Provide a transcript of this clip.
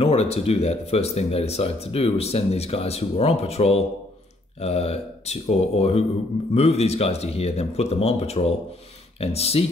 In order to do that, the first thing they decided to do was send these guys who were on patrol, who move these guys to here, then put them on patrol and see.